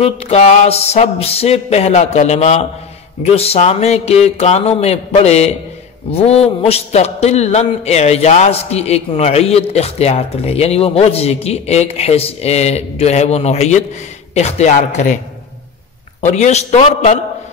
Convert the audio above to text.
का सबसे पहला कलमा जो सामे के कानों में पड़े वो मुस्तकिलन एजाज़ की एक नौइयत इख्तियार करे, यानी वो मोजिज़े की एक जो है वो नौइयत इख्तियार करे। और ये इस तौर पर।